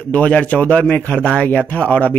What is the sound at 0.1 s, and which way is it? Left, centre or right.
A man's voice, left.